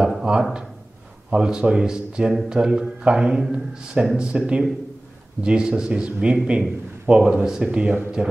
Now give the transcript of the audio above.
Of heart, also is gentle, kind, sensitive. Jesus is weeping over the city of Jerusalem.